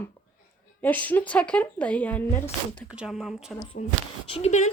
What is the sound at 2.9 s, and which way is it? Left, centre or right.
Speech, centre.